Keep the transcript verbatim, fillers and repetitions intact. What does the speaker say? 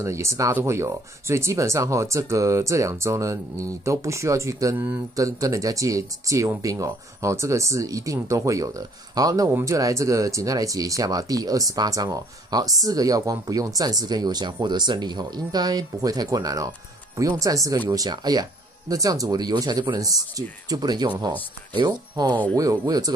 呢，也是大家都会有，所以基本上哈，这个这两周呢，你都不需要去跟跟跟人家借借佣兵哦，好，这个是一定都会有的。好，那我们就来这个简单来解一下吧，第二十八章哦。好，四个耀光不用战士跟游侠获得胜利后，应该不会太困难哦。不用战士跟游侠，哎呀，那这样子我的游侠就不能就就不能用哈。哎呦哦，我有我有这个。